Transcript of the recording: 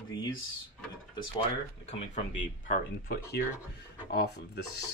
This wire coming from the power input here off of this